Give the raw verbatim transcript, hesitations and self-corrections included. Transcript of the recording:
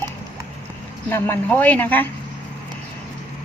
น้ำมันห้อยนะคะ